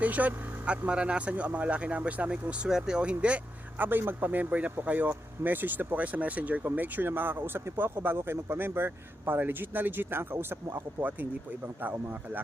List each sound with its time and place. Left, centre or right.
0.0 s speech: right
2.6 s speech: centre
3.8 s speech: right
11.8 s speech: right